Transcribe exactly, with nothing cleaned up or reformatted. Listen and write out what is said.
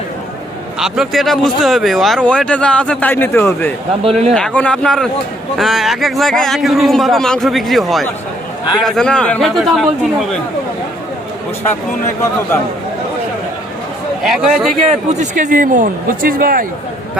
আপনাকে তো এটা বুঝতে হবে, আর ওয়েটে যা আছে তাই নিতে হবে। দাম বলিনি। এখন আপনার আহ, এক এক জায়গায় এক এক রকম ভাবে মাংস বিক্রি হয়, ঠিক আছে না? দাম বলছি না। ও সাত মনের কত দাম? এক হয়ে থেকে পঁচিশ কেজি মন, বুঝছিস ভাই?